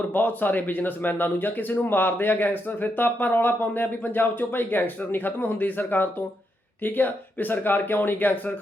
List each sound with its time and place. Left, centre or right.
0.1 s a man's voice: left